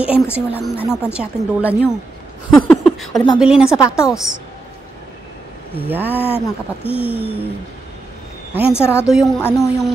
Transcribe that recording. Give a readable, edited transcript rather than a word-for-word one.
Kasi walang ano pan-shopping lola nyo. Walang mabili ng sapatos. Ayan, mga kapatid. Ayan, sarado yung ano, yung